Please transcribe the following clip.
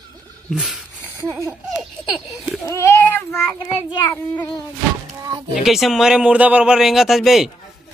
ये कैसे मरे मुर्दा बरोबर रेंगत हस बे?